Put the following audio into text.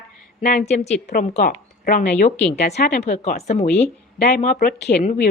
นางเจียมจิตพรหมเกาะ รองนายกกิ่งกาชาดอำเภอเกาะสมุย ได้มอบรถเข็นวี